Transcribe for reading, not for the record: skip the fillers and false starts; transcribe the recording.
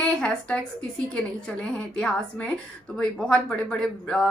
Hashtags किसी के नहीं चले हैं इतिहास में। तो भाई बहुत बड़े बड़े